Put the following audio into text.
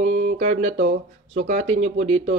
Yung curve na to, sukatin nyo po dito.